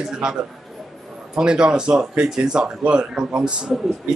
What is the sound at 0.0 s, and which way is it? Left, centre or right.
Speech, centre.